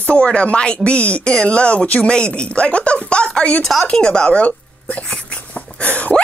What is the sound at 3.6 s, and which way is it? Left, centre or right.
Speech, centre.